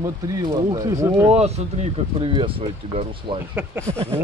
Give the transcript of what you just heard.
Смотри, Ух ты, смотри. О, смотри, как приветствует тебя Русланчик.